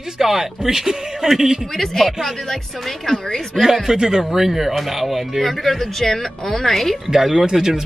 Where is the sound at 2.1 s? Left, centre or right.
Centre.